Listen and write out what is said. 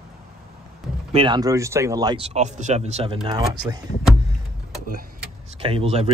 Me and Andrew are just taking the lights off the 77 now, actually. There's cables everywhere.